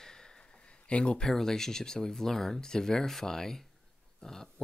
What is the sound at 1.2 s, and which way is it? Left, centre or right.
Speech, centre.